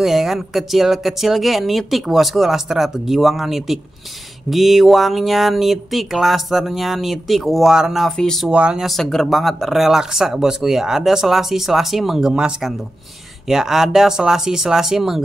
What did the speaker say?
Ya kan, kecil-kecil ge nitik bosku, laster atau giwangan nitik. Giwangnya nitik, lasternya nitik, warna visualnya seger banget, relaksa bosku ya. Ada selasi-selasi menggemaskan tuh. Ya, ada selasi-selasi.